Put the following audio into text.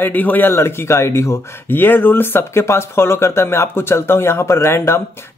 ID हो या लड़की का आईडी हो, ये रूल सबके पास फॉलो करता है। मैं आपको चलता हूँ यहाँ पर रैंडम।